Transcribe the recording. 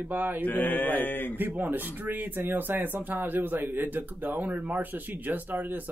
By. You're dealing with like people on the streets, and you know what I'm saying? Sometimes it was like the owner, Marsha, she just started it, so.